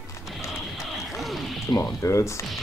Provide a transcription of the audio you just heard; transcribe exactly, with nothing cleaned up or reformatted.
Come on, dudes.